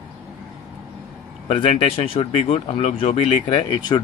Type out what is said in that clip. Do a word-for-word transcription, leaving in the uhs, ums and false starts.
Presentation should be good. हम लोग जो भी लिख रहे हैं, it should.